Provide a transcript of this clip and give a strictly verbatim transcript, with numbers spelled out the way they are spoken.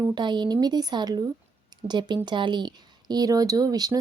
నూట ఎనిమిది సార్లు జపించాలి. ఈరోజు విష్ణు.